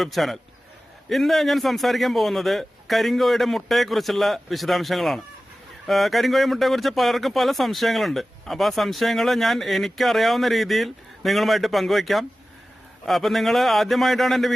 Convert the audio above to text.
Channel. ഇന്ന് ഞാൻ സംസാരിക്കാൻ പോകുന്നത് കരിങ്കോഴിയുടെ മുട്ടയെക്കുറിച്ചുള്ള വിശദാംശങ്ങളാണ്. കരിങ്കോഴി മുട്ടയെക്കുറിച്ച് പലർക്കും പല സംശയങ്ങളുണ്ട്. അപ്പോൾ ആ സംശയങ്ങൾ ഞാൻ എനിക്കറിയാവുന്ന രീതിയിൽ നിങ്ങളുമായിട്ട് പങ്കുവയ്ക്കാം. അപ്പം നിങ്ങൾ ആദ്യമായിട്ടാണ് എന്റെ